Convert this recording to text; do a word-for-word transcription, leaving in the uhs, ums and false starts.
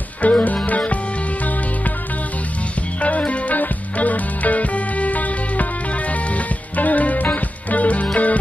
(no speech)